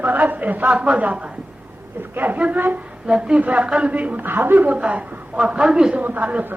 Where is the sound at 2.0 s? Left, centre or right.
Right.